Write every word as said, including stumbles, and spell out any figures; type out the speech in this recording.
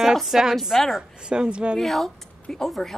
That Sounds so much better. Sounds better. We helped. We overhelped.